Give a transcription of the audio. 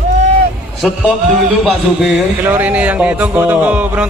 Stop dulu, Pak Supir. Oke, Lur, ini yang ditunggu-tunggu penonton.